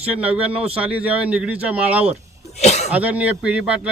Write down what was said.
1999 साली ज्यावेळी निगडीच्या माळावर आदरणीय पी.डी. पाटलांनी.